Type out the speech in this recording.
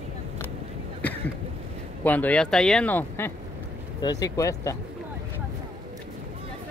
Cuando ya está lleno, entonces sí cuesta.